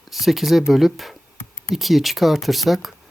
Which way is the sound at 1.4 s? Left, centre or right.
Left.